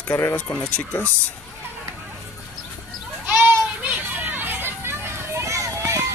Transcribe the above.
Carreras con las chicas.